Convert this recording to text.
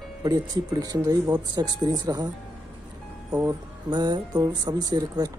बड़ी अच्छी प्रोडक्शन रही, बहुत अच्छा एक्सपीरियंस रहा। और मैं तो सभी से रिक्वेस्ट।